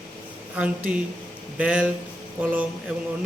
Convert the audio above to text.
আংটি, বেল্ট, কলম এবং।